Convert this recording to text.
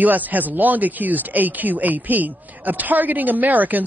U.S. has long accused AQAP of targeting Americans.